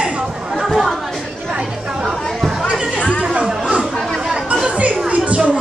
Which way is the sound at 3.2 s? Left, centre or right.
Right.